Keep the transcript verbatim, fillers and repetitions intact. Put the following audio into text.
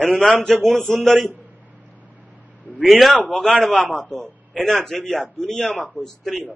એનું નામ છે ગુણ સુંદરી. વીણા વગાડવામાં તો એના જેવી આ દુનિયામાં કોઈ સ્ત્રી નથી.